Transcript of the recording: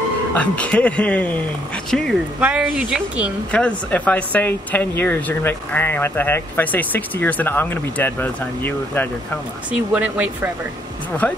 I'm kidding. Cheers. Why are you drinking? Because if I say 10 years, you're going to be like, all right, what the heck? If I say 60 years, then I'm going to be dead by the time you get out of your coma. So you wouldn't wait forever. What?